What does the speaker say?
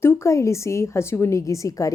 ತೂಕ ಇಳಿಸಿ ಹಸಿವು ನೀಗಿಸಿ.